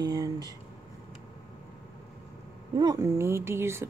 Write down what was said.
And you don't need to use the